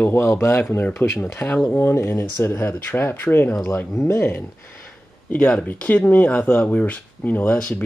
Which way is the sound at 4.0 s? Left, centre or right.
Left.